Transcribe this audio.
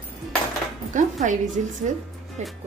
ఒక 5 విజిల్స్ పెట్టుకో.